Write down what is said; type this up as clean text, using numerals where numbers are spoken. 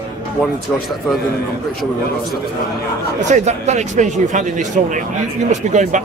Wanting to go a step further, and I'm pretty sure we will go a step further. I say that experience you've had in this tournament, you must be going back.